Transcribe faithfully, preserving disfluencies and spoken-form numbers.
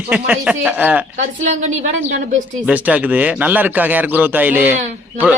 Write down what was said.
கரிசலாங்கண்ணி விட இந்த பெஸ்ட். பெஸ்டா இருக்குது. நல்லா இருக்கா hair growth oil?